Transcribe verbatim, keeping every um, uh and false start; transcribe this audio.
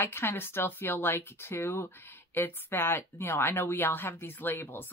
I kind of still feel like too, it's that, you know, I know we all have these labels.